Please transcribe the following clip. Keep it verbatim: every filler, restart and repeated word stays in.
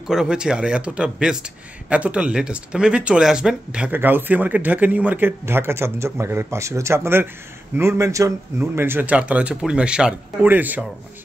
করা হয়েছে আর এতটা বেস্ট, এতটা লেটেস্ট। তো মেবি চলে আসবেন Dhaka Gausia market, Dhaka new market, Dhaka Chandni Chowk মার্কেটের পাশে রয়েছে আপনাদের নূর ম্যানশন। নূর ম্যানশন চারতলা হচ্ছে পূর্ণিমার শাড়ি। ওরে সর্বনাশ।